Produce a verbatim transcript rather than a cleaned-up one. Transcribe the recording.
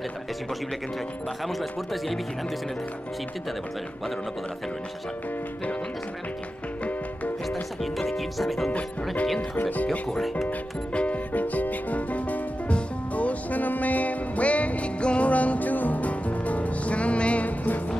Es imposible que entre allí. Bajamos las puertas y hay vigilantes en el tejado. Si intenta devolver el cuadro, no podrá hacerlo en esa sala. ¿Pero dónde se habrá metido? Están saliendo de quién sabe dónde. No lo entiendo. ¿Pero qué ocurre? Oh, Cinnamon, where you gonna run to? Cinnamon.